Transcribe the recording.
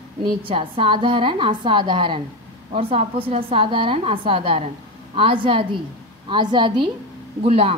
नीचा. साधारण, असाधारण. What's the opposite of साधारण? असाधारण. आज़ादी, आज़ादी, गुलाम.